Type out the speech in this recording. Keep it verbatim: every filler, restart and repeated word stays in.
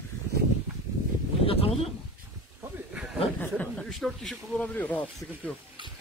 Bunu yatan oluyor mu? Tabii. üç dört kişi kullanabiliyor rahat, sıkıntı yok.